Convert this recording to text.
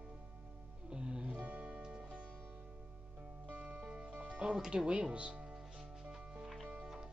Oh, we could do wheels.